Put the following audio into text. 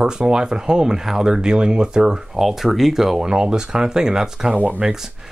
Personal life at home and how they're dealing with their alter ego and all this kind of thing. And that's kind of what makes